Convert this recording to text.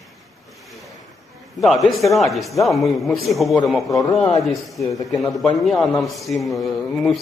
Да, десь радість. Да, ми всі говоримо про радість, таке надбання нам всім. Ми